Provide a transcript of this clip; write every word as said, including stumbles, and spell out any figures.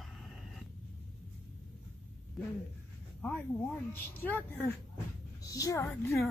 I want stickers.